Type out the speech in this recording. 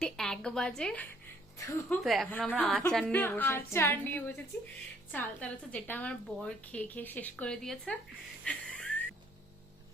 1 বাজে। তো এখন আমরা আচার নিয়ে বসেছি। আচার নিয়ে বসেছি, চালতার আচার, যেটা আমার বর খেয়ে খেয়ে শেষ করে দিয়েছে।